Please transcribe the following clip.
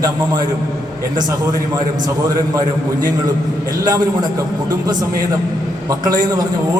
അമ്മമാരും എന്റെ സഹോദരിമാരും സഹോദരന്മാരും കുഞ്ഞുങ്ങളും എല്ലാവരും അടക്കം കുടുംബസമേതം മക്കളെ എന്ന് പറഞ്ഞ്.